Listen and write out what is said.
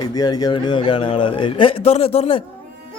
ഇത് കഴിക്കാൻ വേണ്ടി നോക്കുകയാണ് ആള്. തുറല്ലേ തുറല്ലേ.